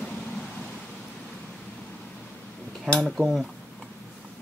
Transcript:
Mechanical.